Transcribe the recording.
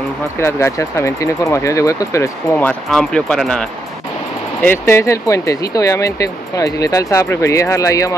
Más que las gachas también tiene formaciones de huecos, pero es como más amplio para nadar. Este es el puentecito, obviamente con la bicicleta alzada preferí dejarla ahí.